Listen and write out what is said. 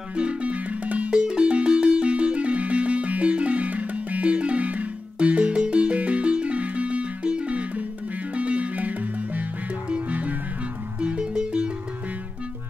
(no speech)